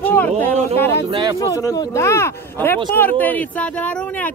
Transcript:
Nu, dumneavoastră a fost cu noi. Da, reporterița de la România.